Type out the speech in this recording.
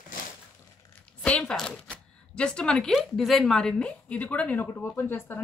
Same fabric, just మనకి design మారింది. ఇది కూడా నేను ఒకటి ఓపెన్ చేస్తాను.